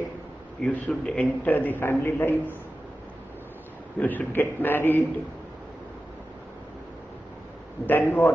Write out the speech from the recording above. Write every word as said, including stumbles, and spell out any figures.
You should enter the family life, you should get married. Then what?